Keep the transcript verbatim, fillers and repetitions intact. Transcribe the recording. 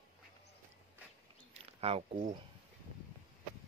Ao cu.